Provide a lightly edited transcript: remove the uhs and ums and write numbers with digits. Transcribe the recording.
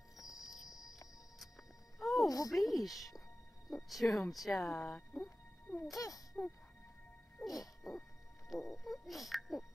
Oh, Wabish. Chumcha.